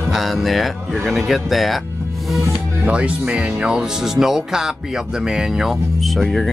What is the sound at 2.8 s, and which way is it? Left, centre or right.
Speech, right.